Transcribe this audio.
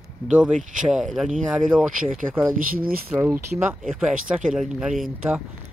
Dove c'è la linea veloce che è quella di sinistra, l'ultima, e questa che è la linea lenta.